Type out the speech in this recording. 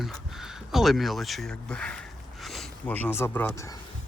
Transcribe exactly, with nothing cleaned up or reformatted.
Але мелочі якби можна забрати.